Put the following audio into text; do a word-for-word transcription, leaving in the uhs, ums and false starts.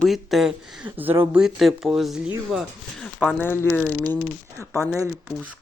Зробити, зробити по зліва панель, мінь, панель пуску.